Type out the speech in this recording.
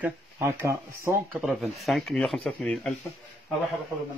هكا 185، 185 الف. نروح.